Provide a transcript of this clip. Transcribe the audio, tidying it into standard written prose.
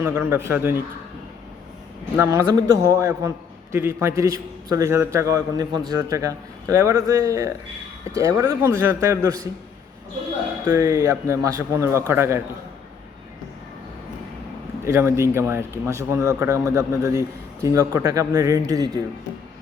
মনে করেন ব্যবসা দৈনিক না, মাঝে মধ্যে হয় এখন 30, 35, 40 হাজার টাকা হয়, কোনদিন 50,000 টাকা। তো এভারেজে 50,000 টাকা ধরছি। তো এই আপনার মাসে 15 লক্ষ টাকা আর কি এটার মধ্যে ইনকাম হয় আর কি। মাসে 15 লক্ষ টাকার মধ্যে আপনার যদি 3 লক্ষ টাকা আপনার রেন্টে দিতে হবে।